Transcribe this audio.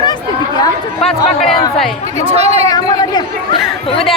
पाच पाकळ्यांचा आहे. किती छान आहे. उद्या.